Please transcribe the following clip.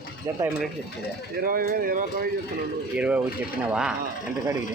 జత ఏం రేటు చెప్తుంది? 20,000, 21 చెప్తున్నాను. 21 చెప్పినావా? ఎంత కడిగిన?